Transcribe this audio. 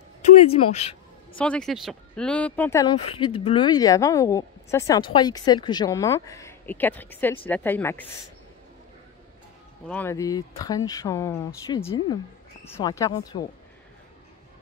Tous les dimanches, sans exception. Le pantalon fluide bleu, il est à 20 €. Ça, c'est un 3XL que j'ai en main. Et 4XL, c'est la taille max. Bon, là, on a des trenches en suédine. Ils sont à 40 €.